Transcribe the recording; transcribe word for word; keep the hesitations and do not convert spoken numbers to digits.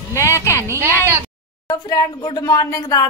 लेके नहीं आए। तो friend good morning.